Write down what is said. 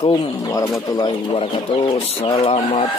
Warahmatullahi wabarakatuh. Selamat.